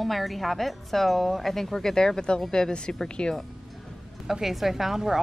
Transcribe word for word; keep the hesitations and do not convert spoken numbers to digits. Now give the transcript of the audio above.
I already have it, so I think we're good there, but the little bib is super cute. Okay, so I found where